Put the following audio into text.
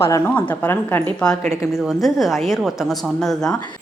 பலனோ அந்த பலன் கண்டிப்பாக கிடைக்கும். இது வந்து ஐயர் ஒருத்தவங்க சொன்னது தான்.